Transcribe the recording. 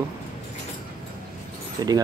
Jadi nggak.